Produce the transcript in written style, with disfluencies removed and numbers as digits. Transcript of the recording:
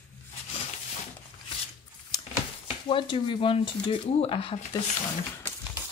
What do we want to do? Ooh, I have this one.